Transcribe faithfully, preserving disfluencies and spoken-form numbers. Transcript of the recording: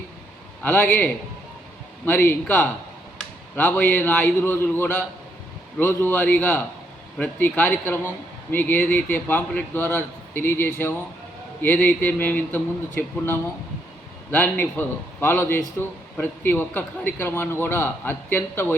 అలాగే మరి ఇంకా రాబోయే నా ఐదు రోజులు కూడా రోజువారీగా ప్రతి కార్యక్రమం మీకు ఏదైతే పాంప్లెట్ ద్వారా తెలియజేశామో, ఏదైతే మేము ఇంతకుముందు చెప్పున్నామో దాన్ని ఫ- ఫాలో చేస్తూ ప్రతి ఒక్క కార్యక్రమాన్ని కూడా అత్యంత.